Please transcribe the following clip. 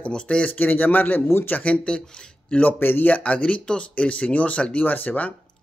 Como ustedes quieren llamarle, mucha gente lo pedía a gritos, el señor Zaldívar se va.